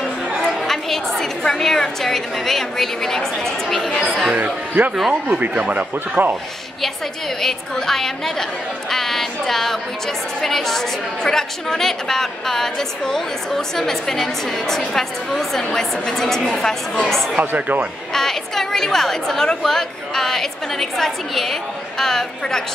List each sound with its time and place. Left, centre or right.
0.6 s a woman's voice: centre
4.4 s speech: right
7.4 s a woman's voice: centre
8.9 s a sound: centre
10.4 s a woman's voice: centre
17.6 s speech: right
18.1 s a woman's voice: centre